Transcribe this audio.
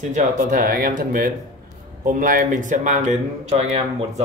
Xin chào toàn thể anh em thân mến. Hôm nay mình sẽ mang đến cho anh em một dòng.